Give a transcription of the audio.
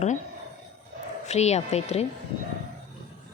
Free app ಐತ್ರಿ.